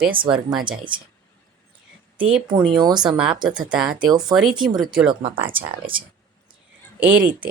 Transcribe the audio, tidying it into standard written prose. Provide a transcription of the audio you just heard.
સ્વર્ગમાં જાય છે. તે પુણ્યો સમાપ્ત થતાં તેઓ ફરીથી મૃત્યુલોકમાં પાછા આવે છે. એ રીતે.